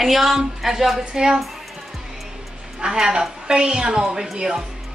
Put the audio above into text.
And you all, as you all can tell, I have a fan over here.